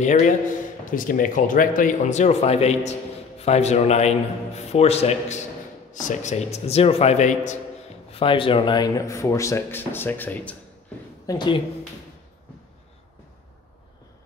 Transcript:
The area, please give me a call directly on 058 509 4668, 058 509 4668. Thank you.